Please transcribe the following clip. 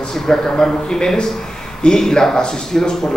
Silvia Camargo Jiménez y asistidos por la